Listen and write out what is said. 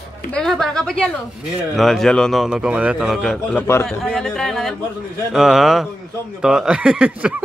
Venga para acá, pues, hielo. No, el hielo no come de esta, no, que la parte. Ah, ya le traen la del Ajá.